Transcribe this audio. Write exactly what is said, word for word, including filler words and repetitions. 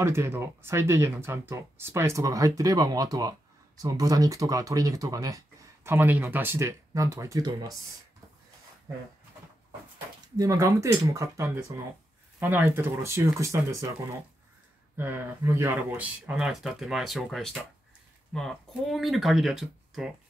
ある程度最低限のちゃんとスパイスとかが入ってれば、もうあとはその豚肉とか鶏肉とかね、玉ねぎの出汁でなんとかいけると思います。うん、で、まあガムテープも買ったんで、その穴開いたところを修復したんですが、この、えー、麦わら帽子、穴開いてたって前紹介した。まあ、こう見る限りはちょっと。